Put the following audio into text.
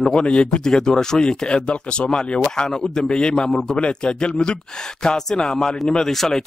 Noqonayay guddiga doorashooyinka ee dalka Soomaaliya, waxaana u dambeeyey maamul goboleedka Galmudug, kaasina maalinimadii shalay.